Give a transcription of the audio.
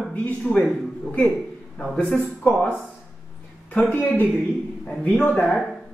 These two values. Okay, now this is cos 38 degree, and we know that